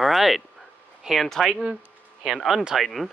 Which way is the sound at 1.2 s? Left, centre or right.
Centre.